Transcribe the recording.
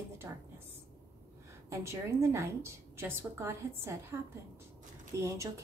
In the darkness. And during the night, just what God had said happened. The angel